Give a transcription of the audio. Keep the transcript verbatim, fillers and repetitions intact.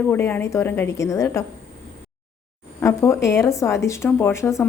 കൂടെയാണ് ഈ തോരൻ കഴിക്കുന്നത് കേട്ടോ. അപ്പോൾ ഏറെ സ്വാദിഷ്ടവും പോഷക.